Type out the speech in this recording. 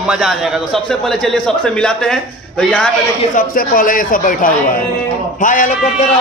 मजा आ जाएगा। तो सबसे पहले चलिए सबसे मिलाते हैं। तो यहाँ पे देखिए सबसे पहले ये सब बैठा हुआ है, हाय हेलो करते रहो।